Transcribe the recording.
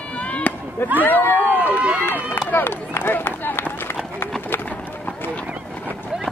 Go.